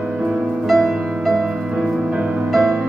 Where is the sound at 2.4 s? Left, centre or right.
Centre.